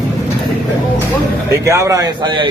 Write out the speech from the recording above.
Y que abra esa de ahí.